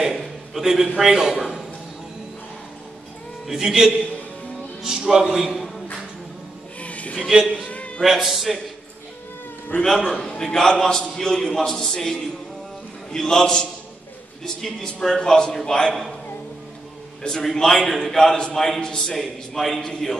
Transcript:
But they've been prayed over. If you get struggling, if you get perhaps sick, remember that God wants to heal you and wants to save you. He loves you. Just keep these prayer cloths in your Bible as a reminder that God is mighty to save. He's mighty to heal.